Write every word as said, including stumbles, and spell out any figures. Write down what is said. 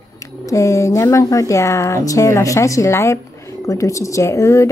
Thì nhà mang thôi thì che là sai chỉ lại của tụi chị trẻ ư.